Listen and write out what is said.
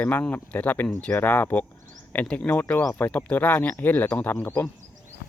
มั่งครับแต่ถ้าเป็นเชื้อราพวกแอนแทรคโนสหรือว่าไฟทอปธอราเนี่ยเห็นแล้วต้องทำครับผม